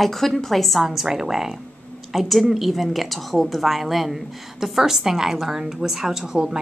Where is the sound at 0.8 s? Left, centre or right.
Centre.